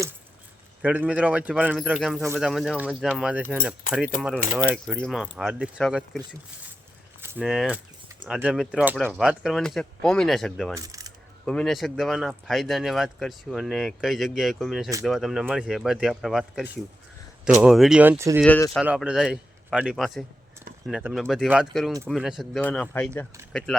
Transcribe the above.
ખેડૂત મિત્રો, પશુપાલન મિત્રો, કેમ છો બધા? મજામાં મજામાં છે અને ફરી તમારું નવા એક વિડીયોમાં હાર્દિક સ્વાગત કરીશું. ને આજે મિત્રો, આપણે વાત કરવાની છે કોમીનાશક દવાની. કોમીનાશક દવાના ફાયદાની વાત કરીશું અને કઈ જગ્યાએ કોમીનાશક દવા તમને મળશે એ બધી આપણે વાત કરીશું. તો વિડીયો અંત સુધી જોજો. ચાલો, આપણે જઈએ પાડી પાસે અને તમને બધી વાત કરું, કોમીનાશક દવાના ફાયદા કેટલા.